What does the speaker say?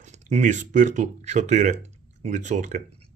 Вміст спирту 4%.